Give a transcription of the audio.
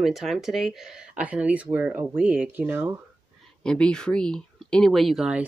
In time today, I can at least wear a wig, you know, and be free. Anyway, you guys.